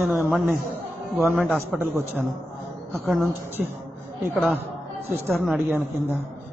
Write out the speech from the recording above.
నేను ఎమ్మన్నే గవర్నమెంట్ హాస్పిటల్కి వచ్చాను. అక్కడ నుంచి వచ్చి ఇక్కడ సిస్టర్ని అడిగాను కింద.